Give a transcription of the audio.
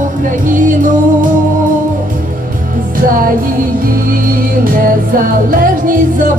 Україну, за її незалежність, за